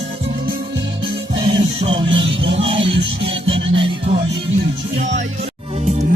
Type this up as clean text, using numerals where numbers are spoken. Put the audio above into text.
Пішов я до Марічки, темненької вічки.